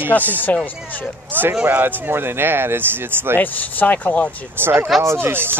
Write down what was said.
Discussing salesmanship. Well, it's more than that. It's like It's psychological. Psychology.